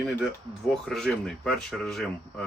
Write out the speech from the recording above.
Він йде двохрежимний. Перший режим.